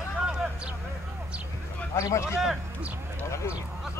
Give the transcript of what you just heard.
Ajde, mački.